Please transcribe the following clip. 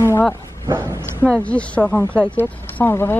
Moi, toute ma vie, je sors en claquette. Pourtant, en vrai,